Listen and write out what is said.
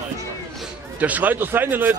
Der schreit doch seine Leute.